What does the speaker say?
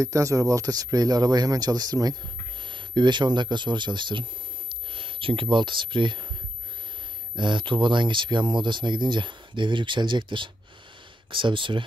Sonra balta spreyiyle arabayı hemen çalıştırmayın. Bir 5-10 dakika sonra çalıştırın. Çünkü balta spreyi turbodan geçip yanma odasına gidince devir yükselecektir. Kısa bir süre.